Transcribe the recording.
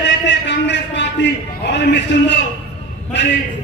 ఏదైతే కాంగ్రెస్ పార్టీ అవలంబిస్తుందో మరి.